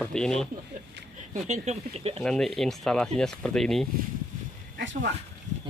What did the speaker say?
Seperti ini. Nanti instalasinya seperti ini. Es, Pak.